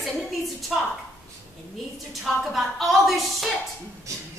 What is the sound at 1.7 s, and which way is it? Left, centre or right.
A woman's voice, centre.